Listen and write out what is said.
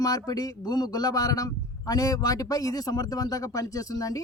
మార్పిడి, భూమి గుల్లబారడం అనే వాటిపై ఇది సమర్థవంతంగా పనిచేస్తుందండి.